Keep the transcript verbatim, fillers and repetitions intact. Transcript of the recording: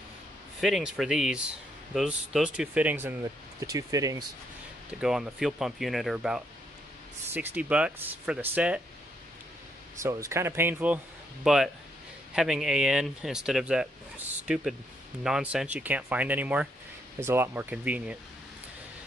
Fittings for these, those, those two fittings and the, the two fittings that go on the fuel pump unit are about sixty bucks for the set. So it was kind of painful, but having A N instead of that stupid nonsense you can't find anymore is a lot more convenient.